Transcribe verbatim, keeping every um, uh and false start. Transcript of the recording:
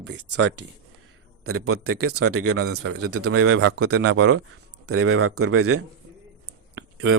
ছয়টি। তাহলে প্রত্যেকে ছয়টি করে লজেন্স পাবে। যদি তোমরা এভাবে ভাগ করতে না পারো, তাহলে এভাবে ভাগ করবে যে এভাবে।